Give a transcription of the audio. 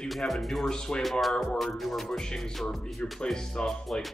You have a newer sway bar or newer bushings, or you replace stuff like